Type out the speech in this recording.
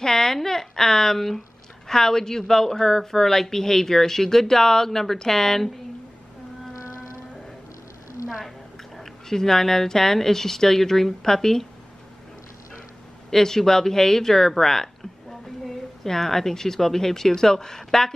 10, how would you vote her for like behavior? Is she a good dog, number 10? 9 out of 10. She's 9 out of 10. Is she still your dream puppy? Is she well behaved or a brat? Well behaved. Yeah, I think she's well behaved too. So back